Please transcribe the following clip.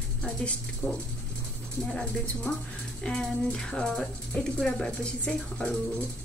लिस्टको यहाँ राखिदिन्छु म। एन्ड यति कुरा भएपछि चाहिँ अरू।